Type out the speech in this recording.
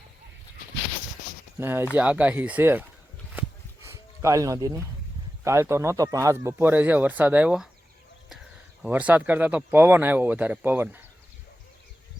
ને હજી આગાહી છે કાલનો દીની. કાલ તો નહોતો, પણ આજ બપોરે જે વરસાદ આવ્યો, વરસાદ કરતાં તો પવન આવ્યો વધારે, પવન.